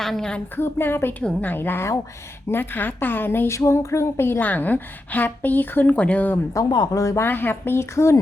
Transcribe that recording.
การงานคืบหน้าไปถึงไหนแล้วนะคะ แต่ในช่วงครึ่งปีหลัง happy ขึ้นกว่าเดิม ต้องบอกเลยว่า happy ขึ้น